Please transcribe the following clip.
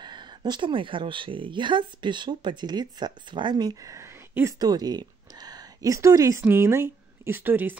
Ну что, мои хорошие, я спешу поделиться с вами историей. Историей с Ниной, историей с